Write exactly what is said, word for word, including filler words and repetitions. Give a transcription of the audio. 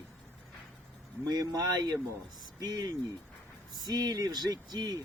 Ми маємо спільні цілі в житті.